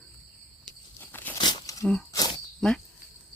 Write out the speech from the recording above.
มา